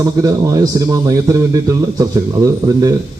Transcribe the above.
സമഗ്രമായ സിനിമാ നയത്തിന് വേണ്ടിയിട്ടുള്ള ചർച്ചകൾ, അതിന്റെ.